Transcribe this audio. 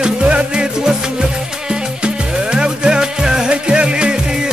غادي توصلك ودارته هيكلي.